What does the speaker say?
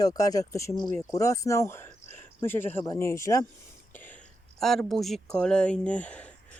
Okaże, jak to się mówi, jak urosną. Myślę, że chyba nie jest źle. Arbuzik kolejny.